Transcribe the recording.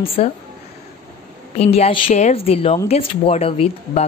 Answer: India shares the longest border with